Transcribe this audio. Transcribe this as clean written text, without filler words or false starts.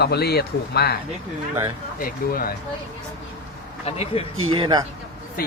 ตรอเบอรี่อะถูกมาก อันนี้คือ ไหน เอกดูหน่อย อันนี้คือ กี่เยนอะ